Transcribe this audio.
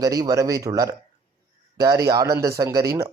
வரவேற்றுள்ளார். கேரி ஆனந்த சங்கரின்.